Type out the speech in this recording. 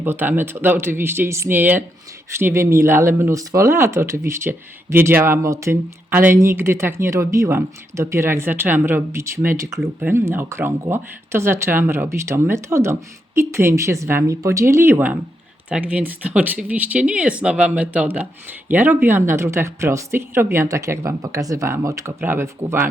Bo ta metoda oczywiście istnieje, już nie wiem ile, ale mnóstwo lat oczywiście wiedziałam o tym, ale nigdy tak nie robiłam. Dopiero jak zaczęłam robić Magic Loopem na okrągło, to zaczęłam robić tą metodą i tym się z Wami podzieliłam. Tak więc to oczywiście nie jest nowa metoda. Ja robiłam na drutach prostych i robiłam tak, jak Wam pokazywałam, oczko prawe wkłuwałam.